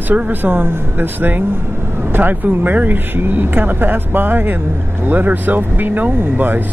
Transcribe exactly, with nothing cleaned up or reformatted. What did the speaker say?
Service on this thing. Typhoon Mary, she kind of passed by and let herself be known by.